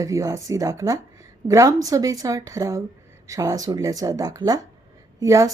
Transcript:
रहिवासी दाखला, ग्रामसभेचा ठराव, शाळा सोडल्याचा दाखला या.